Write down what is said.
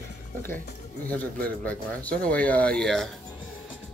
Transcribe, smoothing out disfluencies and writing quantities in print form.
Okay, we have to play the black line. So anyway, yeah.